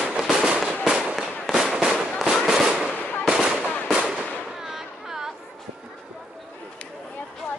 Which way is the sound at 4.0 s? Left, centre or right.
Centre.